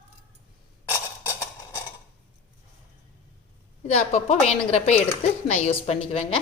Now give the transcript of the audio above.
இது அப்பப்போ வேணுங்கிறப்ப எடுத்து நான் யூஸ் பண்ணிக்குவேங்க.